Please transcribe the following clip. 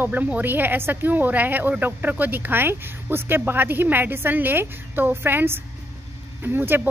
Problem हो रही है, ऐसा क्यों हो रहा है, और डॉक्टर को दिखाएं, उसके बाद ही मेडिसिन लें। तो फ्रेंड्स, मुझे।